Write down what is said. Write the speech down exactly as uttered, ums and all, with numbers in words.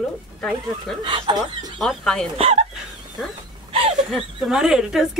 Tight रखना, short और high नहीं। तुम्हारे एडिटर्स।